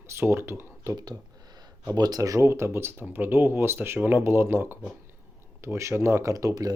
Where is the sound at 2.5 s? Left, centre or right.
Right.